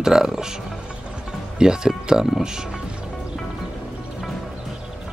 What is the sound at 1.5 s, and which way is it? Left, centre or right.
Speech, right.